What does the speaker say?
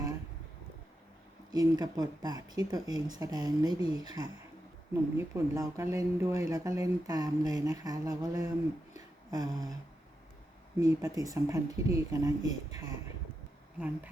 อินกับบทบาทที่ตัวเองแสดงได้ดีค่ะ หนุ่มญี่ปุ่นเราก็เล่นด้วยแล้วก็เล่นตามเลยนะคะ เราก็เริ่ม มีปฏิสัมพันธ์ที่ดีกับนางเอกค่ะ หลัง